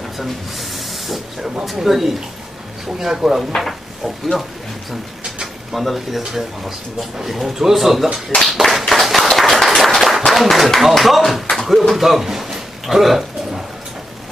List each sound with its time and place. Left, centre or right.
0.2 s speech: centre
8.6 s clapping: centre
9.4 s a sound: centre
10.8 s speech: centre
11.5 s a sound: centre
11.9 s speech: centre